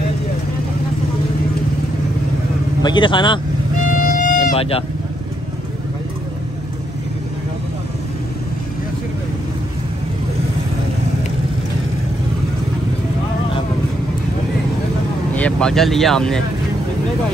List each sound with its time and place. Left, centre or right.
2.8 s speech: centre
3.7 s music: left
15.3 s speech: centre